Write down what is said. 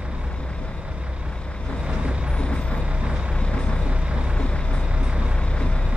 (no speech)